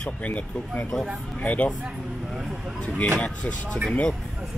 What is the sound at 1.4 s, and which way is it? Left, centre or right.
Speech, left.